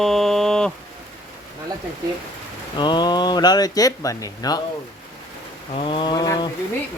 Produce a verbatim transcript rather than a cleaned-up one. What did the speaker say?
นั่นแล้วจังเจ็บ โอ้เราเลยเจ็บบัดนี้เนาะ โอ้ อ๋อ มื้อนั้นก็อยู่นี่.